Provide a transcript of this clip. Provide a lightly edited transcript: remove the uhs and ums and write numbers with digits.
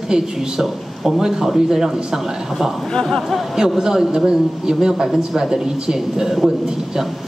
可以举手，我们会考虑再让你上来，好不好？因为我不知道能不能有没有100%的理解你的问题，这样。